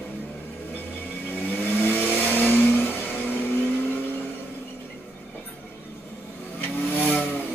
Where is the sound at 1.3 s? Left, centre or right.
Left.